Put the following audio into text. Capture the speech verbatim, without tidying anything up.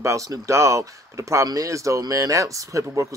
About Snoop Dogg. But the problem is, though, man, that paperwork was